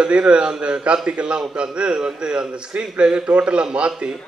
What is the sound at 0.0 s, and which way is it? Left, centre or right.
A man's voice, right.